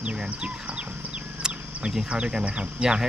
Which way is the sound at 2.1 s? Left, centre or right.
Right.